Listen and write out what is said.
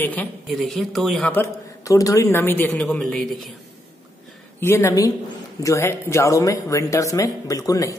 देखें, ये देखिए, तो यहाँ पर थोड़ी थोड़ी नमी देखने को मिल रही है। देखिए ये नमी जो है जाड़ों में, विंटर्स में बिल्कुल नहीं।